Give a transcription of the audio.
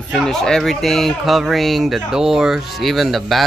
Finish everything, covering the doors, even the bathroom.